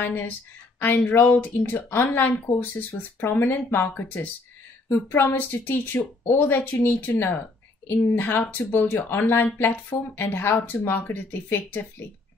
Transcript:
I enrolled into online courses with prominent marketers who promise to teach you all that you need to know in how to build your online platform and how to market it effectively.